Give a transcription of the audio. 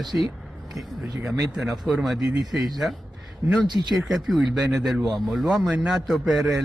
Sì, che logicamente è una forma di difesa, non si cerca più il bene dell'uomo. L'uomo è nato per